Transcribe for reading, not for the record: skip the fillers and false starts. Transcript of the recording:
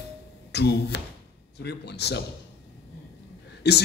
to 3.7. You see,